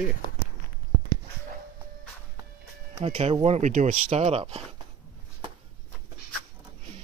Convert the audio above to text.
Okay, why don't we do a startup?